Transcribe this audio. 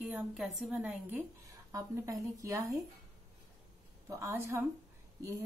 कि हम कैसे बनाएंगे, आपने पहले किया है। तो आज हम ये।